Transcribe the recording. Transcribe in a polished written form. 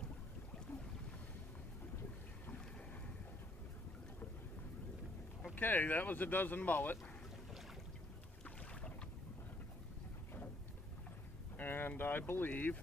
Okay, that was a dozen mullet. And I believe